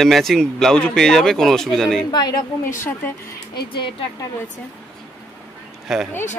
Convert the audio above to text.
Matching ব্লাউজও পেয়ে যাবে, কোনো অসুবিধা নেই। বা এরকম এর সাথে এই যে এটা একটা রয়েছে। হ্যাঁ। এই।